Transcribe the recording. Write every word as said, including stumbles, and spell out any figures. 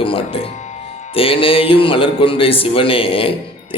மாட்டேன். தேனேயும் மலர்கொன்றை சிவனே.